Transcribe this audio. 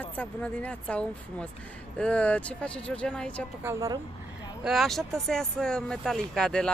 Bună dimineața, om frumos! Ce face Georgiana aici pe Caldarâm? Așteaptă să iasă Metallica de la